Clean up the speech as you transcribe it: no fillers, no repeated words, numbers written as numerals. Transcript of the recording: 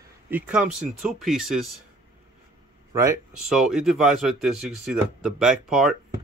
It comes in two pieces, right? So it divides like this. You can see that the back part.